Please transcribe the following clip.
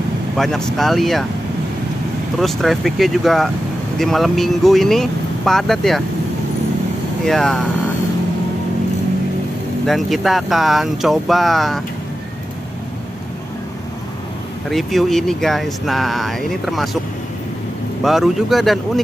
Banyak sekali ya. Terus trafficnya juga di malam minggu ini padat ya. Ya. Dan kita akan coba review ini guys. Nah, ini termasuk baru juga dan unik.